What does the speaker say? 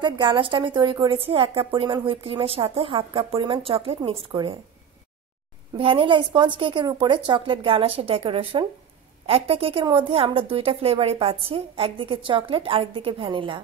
Chocolate গানাশটা আমি তৈরি করেছি 1 কাপ পরিমাণ হুইপ ক্রিমের সাথে হাফ কাপ পরিমাণ চকলেট মিক্সড করে। ভ্যানিলা স্পঞ্জ কেকের উপরে চকলেট গানাশের ডেকোরেশন। একটা কেকের মধ্যে আমরা দুইটা ফ্লেভারই পাচ্ছি, একদিকে চকলেট আরেকদিকে ভ্যানিলা।